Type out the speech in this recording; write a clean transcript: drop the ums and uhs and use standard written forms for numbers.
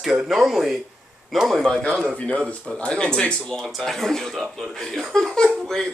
Good. Normally, Mike, I don't know if you know this, but I normally It takes a long time for Neil to upload a video. Wait.